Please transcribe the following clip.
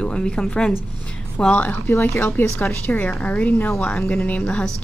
And become friends. Well, I hope you like your LPS Scottish Terrier. I already know what I'm going to name the Husky.